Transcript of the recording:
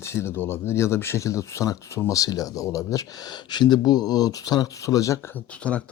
De olabilir ya da bir şekilde tutanak tutulmasıyla da olabilir. Şimdi bu tutanak tutulacak. Tutanak.